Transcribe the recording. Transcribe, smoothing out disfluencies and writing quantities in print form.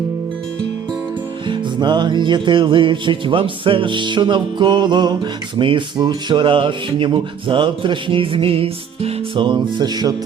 Знаєте, личить вам все, що навколо, смислу вчорашньому завтрашній зміст, сонце, що